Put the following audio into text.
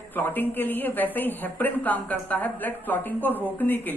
Clotting के लिए, वैसे ही हेपरिन काम करता है ब्लड क्लॉटिंग को रोकने के लिए।